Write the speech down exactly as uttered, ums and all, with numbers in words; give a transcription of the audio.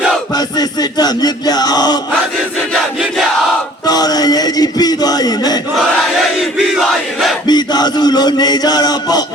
ဖက်စစ်စစ်တပ်မြစ်ပြတ်အောင် ဖက်စစ်စစ်တပ်မြစ်ပြတ်အောင် တော်လှန်ရေးကြီးပြီးသွားရင်လေ တော်လှန်ရေးကြီးပြီးသွားရင်လေ မိသားစုလိုနေကြတာပေါ့။